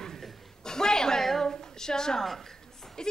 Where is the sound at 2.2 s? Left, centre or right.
Centre.